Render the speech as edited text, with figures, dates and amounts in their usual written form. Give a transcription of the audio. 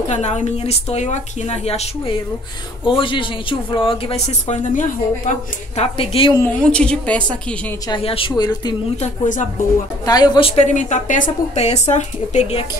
Canal e menina, estou eu aqui na Riachuelo. Hoje, gente, o vlog vai ser escolhendo a minha roupa, tá? Peguei um monte de peça aqui, gente. A Riachuelo tem muita coisa boa, tá? Eu vou experimentar peça por peça. Eu peguei aqui.